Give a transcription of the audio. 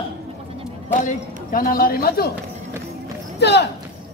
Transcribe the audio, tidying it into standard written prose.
Balik kanan lari maju. Jalan.